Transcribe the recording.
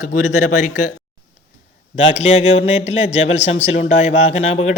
ഗുരുതര പരിക്ക്. ദാഖിലിയ ഗവർണറേറ്റിലെ ജബൽ ഷംസിലുണ്ടായ വാഹനാപകട.